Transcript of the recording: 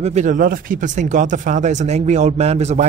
A lot of people think God the Father is an angry old man with a white